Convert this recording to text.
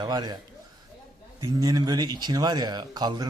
Var ya. Dinleyenin böyle içini var ya kaldır.